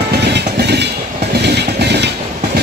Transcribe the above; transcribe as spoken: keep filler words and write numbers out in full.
(no speech)